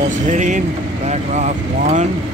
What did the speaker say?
Hitting, back off one.